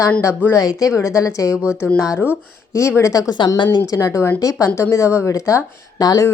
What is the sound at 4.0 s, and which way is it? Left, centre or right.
Speech, left.